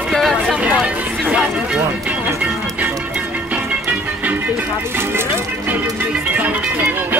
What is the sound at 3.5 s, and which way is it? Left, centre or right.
Music, right.